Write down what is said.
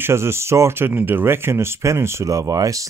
Has started in the Reykjanes Peninsula of Iceland.